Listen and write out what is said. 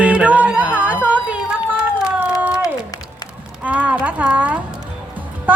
ด้วยนะคะโชคดีมาก ๆ เลย นะคะ